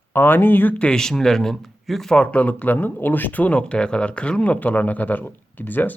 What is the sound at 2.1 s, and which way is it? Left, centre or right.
Speech, centre.